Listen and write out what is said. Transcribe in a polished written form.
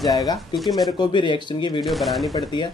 जाएगा, क्योंकि मेरे को भी रिएक्शन की वीडियो बनानी पड़ती है।